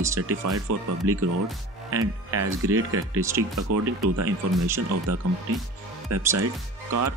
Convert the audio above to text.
Is certified for public road and has great characteristics according to the information of the company website. Car.